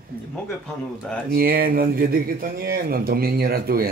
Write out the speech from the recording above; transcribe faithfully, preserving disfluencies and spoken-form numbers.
Nie mogę panu dać. Nie, no dwie dychy to nie, no to mnie nie ratuje.